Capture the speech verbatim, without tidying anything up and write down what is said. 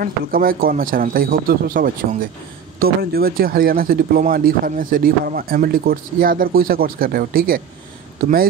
Friends, welcome back on my channel. I hope दोस्तों सब अच्छे होंगे। तो फ्रेंड्स, जो बच्चे हरियाणा से diploma, D pharmacy, D pharma, M L T course या अदर कोई सा कोर्स कर रहे हो, ठीक है, तो मैं।